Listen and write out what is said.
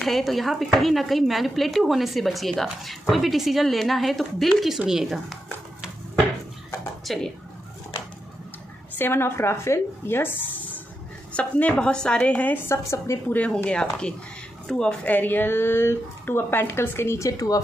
है तो यहाँ पे कहीं ना कहीं मैनिपुलेटिव होने से बचिएगा। कोई भी डिसीजन लेना है तो दिल की सुनिएगा। चलिए, 7 of Rafale, yes, सपने बहुत सारे हैं, सब सपने पूरे होंगे आपके। 2 of Ariel, 2 of pentacles के नीचे 2 ऑफ।